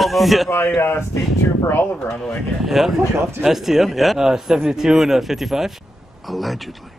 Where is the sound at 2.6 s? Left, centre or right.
Centre.